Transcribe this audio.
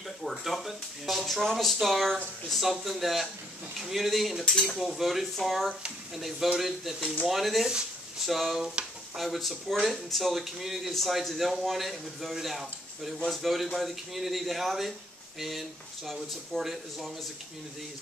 Or dump it. Well, TraumaStar is something that the community and the people voted for, and they voted that they wanted it. So I would support it until the community decides they don't want it and would vote it out. But it was voted by the community to have it, and so I would support it as long as the community is.